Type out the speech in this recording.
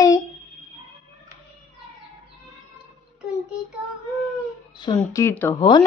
सुनती तो हूँ। सुनती तो हो।